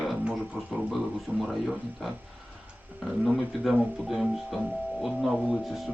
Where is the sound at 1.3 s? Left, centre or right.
Right.